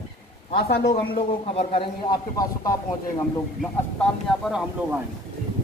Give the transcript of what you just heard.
आशा लोग हम लोगों को खबर करेंगे, आपके पास स्वतः पहुँचेंगे, हम लोग अस्पताल में यहाँ पर हम लोग आएंगे।